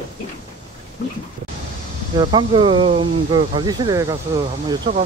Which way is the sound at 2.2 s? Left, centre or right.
Centre.